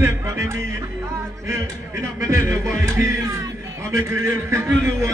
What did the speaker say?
Step on the mean. Yeah, in a me leather white jeans. I make clear.